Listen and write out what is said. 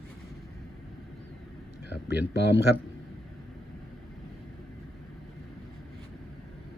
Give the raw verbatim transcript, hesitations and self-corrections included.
ครับเหรียญปลอมครับ